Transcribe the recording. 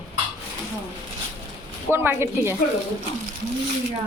কোন মার্কেট থেকে?